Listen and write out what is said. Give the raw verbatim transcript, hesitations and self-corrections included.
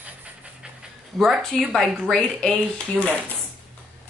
Brought to you by Grade A Humans.